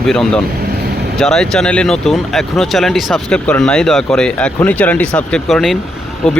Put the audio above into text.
অভিনন্দন। যারা এই চ্যানেলে নতুন, এখনও চ্যানেলটি সাবস্ক্রাইব করেন নাই, দয়া করে এখনই চ্যানেলটি সাবস্ক্রাইব করে নিন ও।